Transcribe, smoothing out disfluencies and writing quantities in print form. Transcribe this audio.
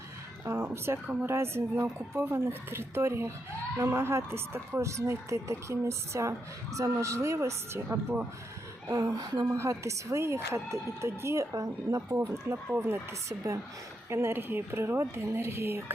У всякому разі, на окупованих територіях намагатись також знайти такі місця за можливості або намагатись виїхати і тоді наповнити себе енергією природи, енергією.